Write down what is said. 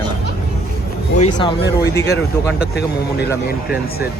ওই সামনের ওই দিকের দোকানটার থেকে মোমো নিলাম এন্ট্রেন্সের।